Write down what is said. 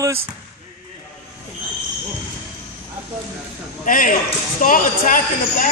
Hey, start attacking the back.